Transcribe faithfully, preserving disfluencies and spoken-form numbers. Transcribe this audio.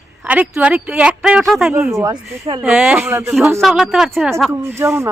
আরেকটু আরেকটু, একটাই ওঠো তাইলে। রস দেখে আর লোভ হ্যাঁ, সামলাতে লোভ সামলাতে পারছে না। তুমি যাও না।